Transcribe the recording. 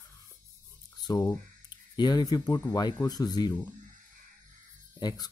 So here if you put y equals to 0, x